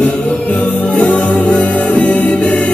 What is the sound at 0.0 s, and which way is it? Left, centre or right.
Music, left.